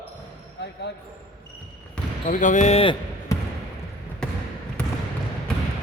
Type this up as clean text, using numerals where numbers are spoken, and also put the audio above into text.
까비 까비.